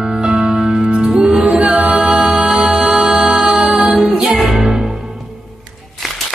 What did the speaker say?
Długo nie.